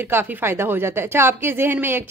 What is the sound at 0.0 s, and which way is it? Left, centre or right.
Speech, right.